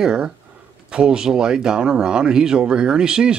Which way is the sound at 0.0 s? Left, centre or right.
Centre.